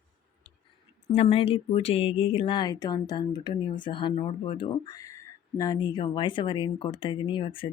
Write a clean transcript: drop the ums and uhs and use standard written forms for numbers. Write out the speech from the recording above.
ನಮ್ಮ ಮನೇಲಿ ಪೂಜೆ ಹೇಗೆಲ್ಲ ಆಯಿತು ಅಂತ ಅಂದ್ಬಿಟ್ಟು ನೀವು ಸಹ ನೋಡ್ಬೋದು. ನಾನೀಗ ವಾಯ್ಸ್ ಓವರ್ ಏನು ಕೊಡ್ತಾಯಿದ್ದೀನಿ ಇವಾಗ.